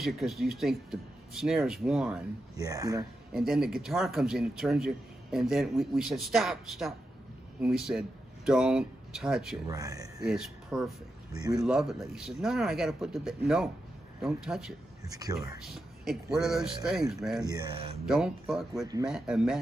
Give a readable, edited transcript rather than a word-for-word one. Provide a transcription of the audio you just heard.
Because you think the snare is one, you know, and then the guitar comes in and turns you, and then we said, stop, stop. And we said, don't touch it. Right. It's perfect. We love it. Like, he said, no, no, I got to put the bit. No, don't touch it. It's killer. Like one of those things, man. Yeah. Don't fuck with Matt.